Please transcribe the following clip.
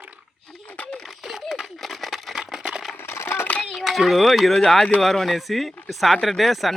చూడు, ఈరోజు ఆదివారం అనేసి సాటర్డే.